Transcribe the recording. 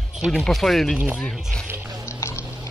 Будем по своей линии двигаться.